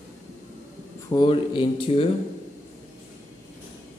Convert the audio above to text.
4 into.